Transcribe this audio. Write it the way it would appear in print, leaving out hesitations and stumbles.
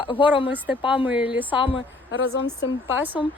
Горами, степами, лісами разом з цим песом.